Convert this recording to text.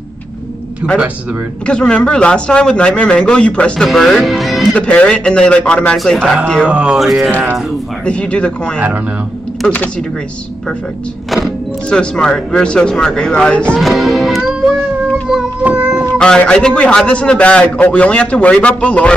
Who presses the bird? Because remember last time with Nightmare Mangle, you pressed the bird, the parrot, and they like automatically attacked you. Oh, yeah. If you do the coin. I don't know. Oh, 60 degrees. Perfect. So smart. We're so smart, you guys. Alright, I think we have this in the bag. Oh, we only have to worry about Ballora.